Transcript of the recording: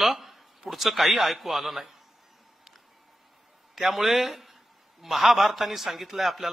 पुढचं काही ऐकू आलं नाही. त्यामुळे महाभारताने सांगितलंय आपल्याला.